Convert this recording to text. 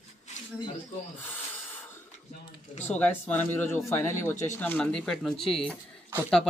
So guys, మనం ఈరోజు finally వచ్చేసినాం నందిపేట నుంచి కొత్తపల్లి.